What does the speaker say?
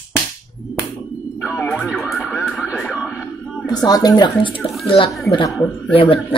Pesawat yang geraknya cepat kilat buat aku. Ya buat.